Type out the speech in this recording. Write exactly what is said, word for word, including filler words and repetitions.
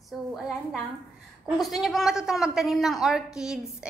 So, ayan lang. Kung gusto niyo pong matutong magtanim ng orchids,